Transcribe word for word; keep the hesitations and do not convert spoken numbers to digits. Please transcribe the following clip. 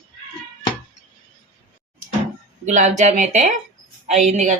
గులాబ్ జామ్ అయితే అయ్యింది కదా.